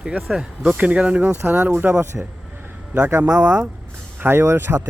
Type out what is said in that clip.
ঠিক আছে, দক্ষিণ কেরানীগঞ্জ থানার উল্টা পাশে, ঢাকা মাওয়া হাইওয়ের সাথে।